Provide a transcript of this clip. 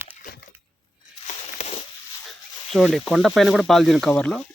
చూడండి, కొండపైన కూడా పాలిథిన్ కవర్లు.